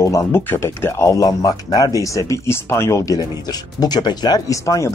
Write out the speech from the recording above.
Olan bu köpekte avlanmak neredeyse bir İspanyol geleneğidir. Bu köpekler İspanya'da